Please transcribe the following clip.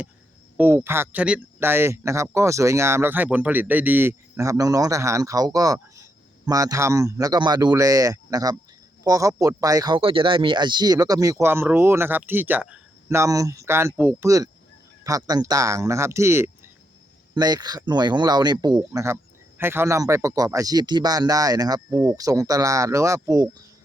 ปลูกผักชนิดใดนะครับ ก็สวยงามแล้วให้ผลผลิตได้ดีนะครับ น้องๆทหารเขาก็ มาทำแล้วก็มาดูแลนะครับ พอเขาปลดไปเขาก็จะได้มีอาชีพแล้วก็มีความรู้นะครับ ที่จะนำการปลูกพืช ผักต่างๆนะครับ ที่ ในหน่วยของเราเนี่ยปลูกนะครับ ให้เขานำไปประกอบอาชีพที่บ้านได้นะครับ ปลูกส่งตลาดหรือว่าปลูก